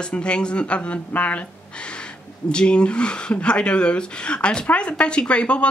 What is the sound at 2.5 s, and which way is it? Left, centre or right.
Speech, left.